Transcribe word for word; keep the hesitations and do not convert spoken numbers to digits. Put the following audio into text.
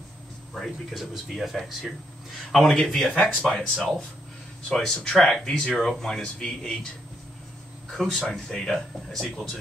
right, because it was V F X here. I want to get V F X by itself, so I subtract V zero minus V eight cosine theta is equal to